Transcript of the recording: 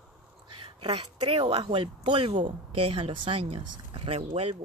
Rastreo bajo el polvo que dejan los años, revuelvo.